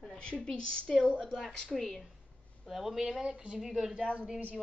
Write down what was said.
And there should be still a black screen. Well, that won't be in a minute, because if you go to Dazzle DBC